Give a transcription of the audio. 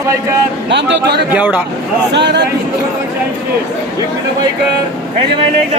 एवढा.